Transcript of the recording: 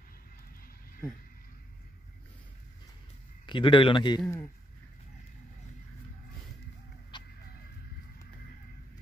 কি দুইটা হইলো নাকি?